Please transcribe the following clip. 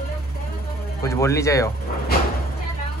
कुछ बोलनी चाहिए हो?